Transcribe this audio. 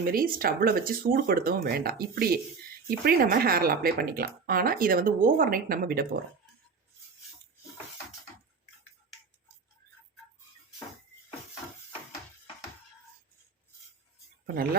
மாரி ஸ்டவ்வில் வச்சு சூடுபடுத்தவும் வேண்டாம். இப்படி நம்ம ஹேரில் அப்ளை பண்ணிக்கலாம். ஆனால் இதை வந்து ஓவர் நைட் நம்ம விட போகிறோம். இப்போ நல்லா